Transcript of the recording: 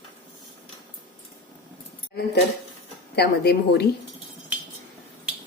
नंतर त्यामध्ये मोहरी.